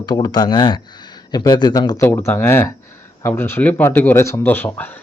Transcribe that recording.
கற்றுக் கொடுத்தாங்க, என் பேத்தி தான் கற்றுக் கொடுத்தாங்க அப்படின்னு சொல்லி பாட்டிக்கு ஒரே சந்தோஷம்.